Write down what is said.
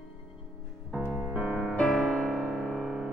(no speech)